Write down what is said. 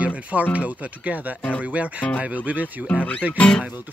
And far closer together everywhere. I will be with you, everything I will do.